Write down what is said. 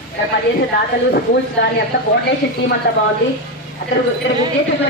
ఇక్కడ పనిచేసే దాతలు, స్కూల్స్ కానీ అంతా కోఆర్డినేషన్ టీం అంతా బాగుంది. అక్కడ ఇక్కడ విదేశంలో.